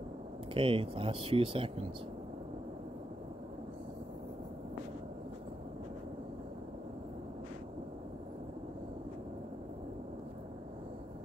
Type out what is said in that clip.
Okay, last few seconds.